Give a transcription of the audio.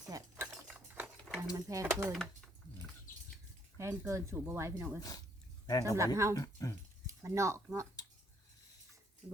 แซ่บแต่มันแพงเกิน แพงเกินสู่บ่ไหวพี่น้องเอ้ย แพง สำหรับเฮามันนอกเนาะ